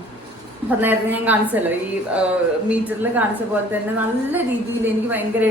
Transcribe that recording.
അപ്പൊ നേരത്തെ ഞാൻ കാണിച്ചല്ലോ, ഈ മീറ്ററിൽ കാണിച്ച പോലെ തന്നെ നല്ല രീതിയിൽ എനിക്ക് ഭയങ്കര.